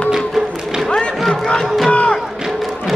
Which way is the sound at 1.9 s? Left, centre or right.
Left.